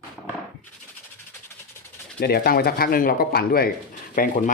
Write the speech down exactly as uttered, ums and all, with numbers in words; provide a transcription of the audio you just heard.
แล้วเดี๋ยวตั้งไว้สักพักหนึ่งเราก็ปั่นด้วยแปรงขนม้า